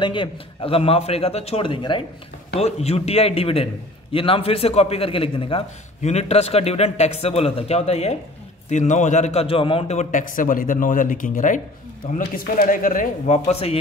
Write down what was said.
करेंगे, अगर माफ रहेगा तो छोड़ देंगे, राइट। तो यूटीआई डिविडेंड, ये नाम फिर से कॉपी करके लिख देने का। यूनिट ट्रस्ट का डिविडेंड टैक्सेबल होता है, क्या होता है ये? तो ये 9,000 का जो अमाउंट है वो टैक्सेबल, इधर 9,000 लिखेंगे, राइट। तो हम लोग किस पे लड़ाई कर रहे हैं, वापस से।